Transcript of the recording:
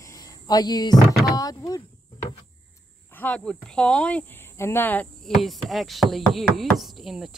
I use hardwood ply, and that is actually used in the